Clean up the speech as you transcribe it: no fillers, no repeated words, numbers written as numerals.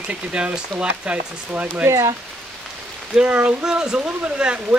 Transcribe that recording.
Take you down to stalactites and stalagmites. Yeah. There's a little bit of that.